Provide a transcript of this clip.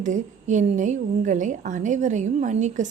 இது என்னை உங்களை அனைவரையும் மன்னிக்க.